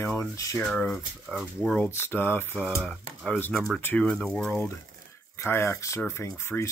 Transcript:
Own share of world stuff. I was number 2 in the world kayak surfing free.